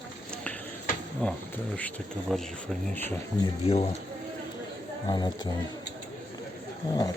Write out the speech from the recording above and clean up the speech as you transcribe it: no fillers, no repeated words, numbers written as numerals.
O, to już taka bardziej fajniejsza, nie biała, ale to. A,